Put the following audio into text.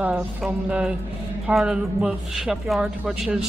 from the Harland Wolff shipyard, which is